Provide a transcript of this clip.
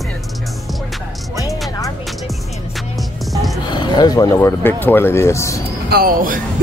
I just want to know where the big toilet is. Oh.